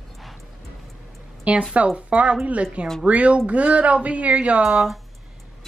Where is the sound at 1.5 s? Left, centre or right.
Right.